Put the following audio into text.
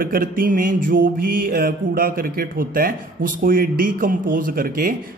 प्रकृति में जो भी कूड़ा करकट होता है उसको ये डीकम्पोज करके।